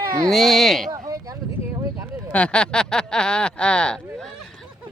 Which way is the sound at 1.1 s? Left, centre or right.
Right.